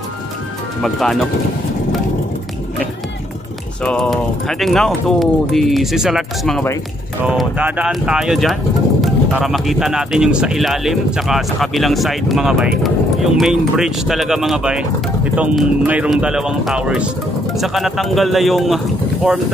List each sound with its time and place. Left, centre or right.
0.8 s speech: centre
3.8 s speech: centre